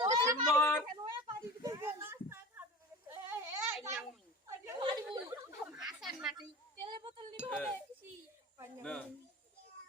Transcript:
সুন্দর। না।